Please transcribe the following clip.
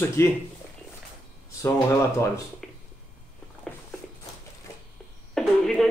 Aqui são relatórios. Dúvida.